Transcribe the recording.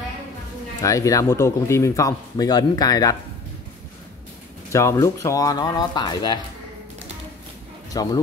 Đấy, Vinamotor công ty Minh Phong. Mình ấn cài đặt. Chờ một lúc cho nó tải về. Chờ một lúc.